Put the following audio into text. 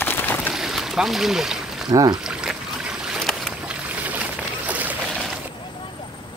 பாம்பு. ஆ.